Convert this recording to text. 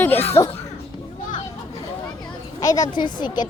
모르겠어. 아니, 나 들 수 있겠다.